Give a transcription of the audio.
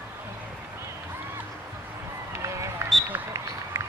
Yeah.